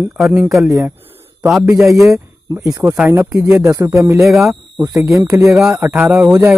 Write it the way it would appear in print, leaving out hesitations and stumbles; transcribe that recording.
Earning कर लिए हैं। तो आप भी जाइए, इसको साइन अप कीजिए, 10 रुपया मिलेगा, उससे गेम खेलिएगा, 18 हो जाएगा।